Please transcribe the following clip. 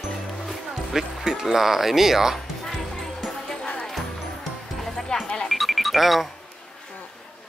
Liquid Line นี่เหรอ ใช่ใช่มันเรียกว่าอะไรอะอะไรสักอย่างนี่แหละ อ้าว